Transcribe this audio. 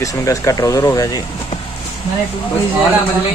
किस्म का इसका ट्राउज़र हो गया जी।